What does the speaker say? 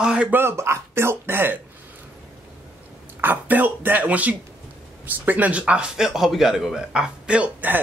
All right, bro, but I felt that. I felt that when she spitting, I felt, oh, we gotta go back. I felt that.